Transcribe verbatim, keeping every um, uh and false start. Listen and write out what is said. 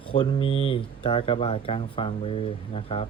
คนมีกากบาทกลางฝ่ามือนะครับ